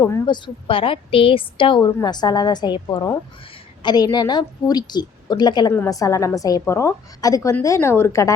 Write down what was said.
ரொம்ப சூப்பராக டேஸ்ட்டாக ஒரு மசாலா தான் செய்ய போகிறோம். அது என்னென்னா பூரிக்கு உருளைக்கிழங்கு மசாலா நம்ம செய்ய போகிறோம். அதுக்கு வந்து நான் ஒரு கடாய்.